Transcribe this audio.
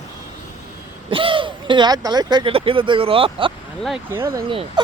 ಯಾಕೆ ತಲೆ ಕೆಟ್ಟಾಗಿದೆ ಗುರು? ಅಲ್ಲ, ಕೇಳ್ದಂಗೆ.